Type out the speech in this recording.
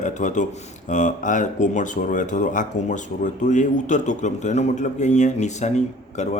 અથવા તો આ કોમળ સ્વર હોય અથવા તો આ કોમળ સ્વર હોય, તો એ ઉતરતો ક્રમ. તો એનો મતલબ કે અહીંયા નિશાની કરવા.